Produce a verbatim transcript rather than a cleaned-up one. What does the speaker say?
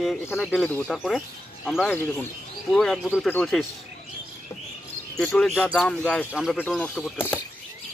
এখানে ঢেলে দেবো। তারপরে আমরা এই যে দেখুন পুরো এক বোতল পেট্রোল শেষ। পেট্রোলের যা দাম গাইস, আমরা পেট্রোল নষ্ট করতেছি।